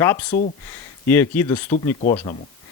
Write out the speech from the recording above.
Капсул, і які доступні кожному.